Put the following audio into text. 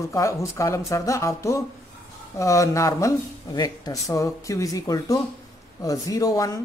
Whose columns are the orthonormal vectors. So Q is equal to 0 1.